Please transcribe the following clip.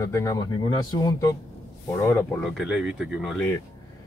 No tengamos ningún asunto, por ahora, por lo que leí, viste que uno lee.